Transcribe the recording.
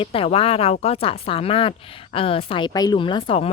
แต่ว่าเราก็จะสามารถ ใส่ไปหลุมละ2